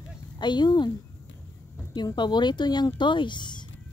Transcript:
Ayun. Yung paborito niyang toys.